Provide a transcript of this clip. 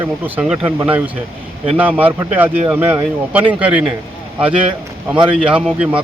મોટું સંગઠન બનાવ્યું છે. એના મારફતે આજે અમે અહીં ઓપનિંગ કરીને આજે અમારી યાહામોગી.